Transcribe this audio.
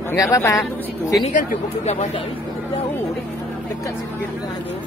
Enggak apa-apa. Sini kan cukup sudah banyak jauh, dekat sedikit itu.